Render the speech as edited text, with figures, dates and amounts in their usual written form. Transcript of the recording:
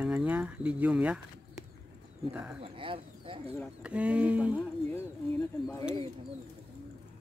Layangannya di zoom ya. Bentar. Oke.